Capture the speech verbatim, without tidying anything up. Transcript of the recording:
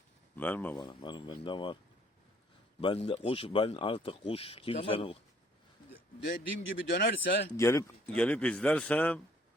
Verme bana. Benim bende var. Ben de kuş, ben artık kuş kimsenin Dediğim gibi dönerse gelip gelip izlersem.